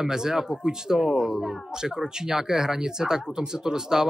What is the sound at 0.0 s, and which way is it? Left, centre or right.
Speech, centre.